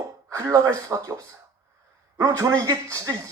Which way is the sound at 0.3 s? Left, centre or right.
Right.